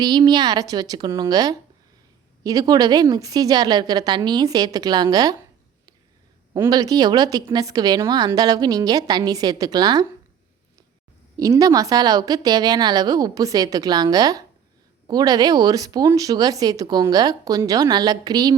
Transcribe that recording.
க்ரீமியாக அரைச்சி வச்சுக்கணுங்க. இது கூடவே மிக்சி ஜாரில் இருக்கிற தண்ணியும் சேர்த்துக்கலாங்க. உங்களுக்கு எவ்வளோ திக்னஸ்க்கு வேணுமோ அந்த அளவுக்கு நீங்கள் தண்ணி சேர்த்துக்கலாம். இந்த மசாலாவுக்கு தேவையான அளவு உப்பு சேர்த்துக்கலாங்க. கூடவே ஒரு ஸ்பூன் சுகர் சேர்த்துக்கோங்க. கொஞ்சம் நல்லா க்ரீமி.